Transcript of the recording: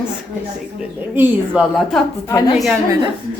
Teşekkür ederim. İyiyiz vallahi, tatlı telaş. Anne gelmedi.